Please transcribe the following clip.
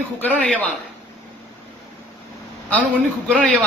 Ninku garanaya baan ahay anigu, ninku garanaya.